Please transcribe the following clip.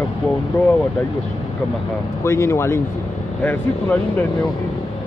Kuwaondoa wadaiwa sugu kama hao. Kwa hiyo nyinyi ni walinzi? Sisi tunalinda eneo hili.